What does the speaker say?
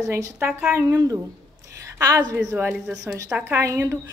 Gente, tá caindo. As visualizações tá caindo.